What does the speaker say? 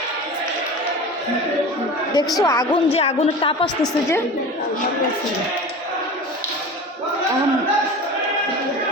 দেখছো আগুন, যে আগুনের তাপ আসতেছে যে এখন।